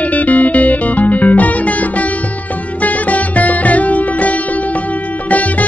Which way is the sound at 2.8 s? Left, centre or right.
Left.